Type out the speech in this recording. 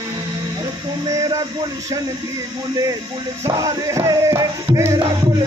अरे तो मेरा गुलशन भी गुले गुलजार है, मेरा गुल।